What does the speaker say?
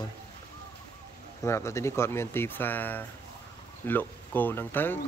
សម្រាប់នៅទីនេះគាត់មានទីផ្សារលក់គោហ្នឹងទៅ។